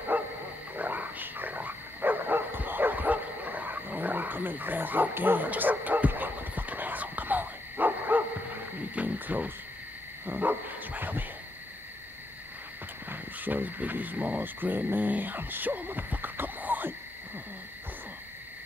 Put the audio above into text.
Come on, Come on, come in fast as you can. Just bring your motherfucking ass on. Come on. We getting close. Huh? It's right over here. Are you sure it's Biggie Smalls' crib, man? Yeah, I'm sure, motherfucker. Come on. Oh, fuck.